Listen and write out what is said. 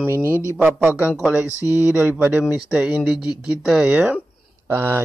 Ini dipaparkan koleksi daripada Mr. Inderjit kita ya.